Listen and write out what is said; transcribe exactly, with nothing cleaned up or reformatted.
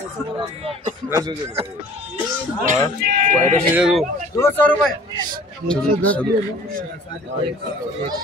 हाँ, वायरस है। दो सौ रुपये।